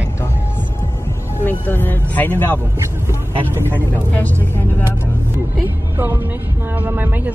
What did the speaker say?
McDonald's. McDonald's. Keine Werbung. Hashtag keine Werbung. Hashtag keine Werbung. Ich? Warum nicht? Naja, weil manche